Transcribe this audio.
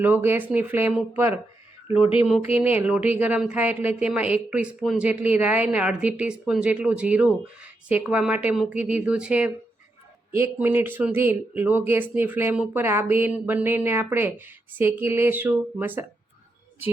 લો ગેસની ફ્લેમ ઉપર લોઢી મૂકીને લોઢી ગરમ થાય એટલે તેમાં 1 ટીસ્પૂન જેટલી રાઈ અને અડધી ટીસ્પૂન જેટલું જીરું શેકવા માટે મૂકી દીધું છે. 1 મિનિટ સુધી લો ગેસની ફ્લેમ ઉપર આ બંનેને આપણે શેકી લેશું.